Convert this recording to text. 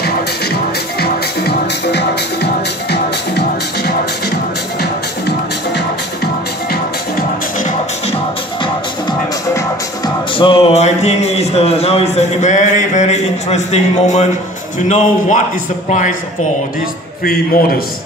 So I think now is a very, very interesting moment to know what is the price for these three models.